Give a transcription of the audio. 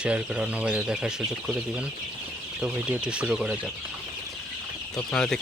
Share করে অন্য ভাইদের দেখার সুযোগ করে দিবেন। তো ভিডিওটি শুরু করা যাক। তো আপনারা।